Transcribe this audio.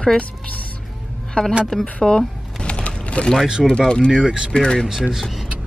Crisps. Haven't had them before. But life's all about new experiences.